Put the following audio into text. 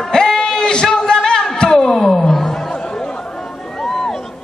Em julgamento.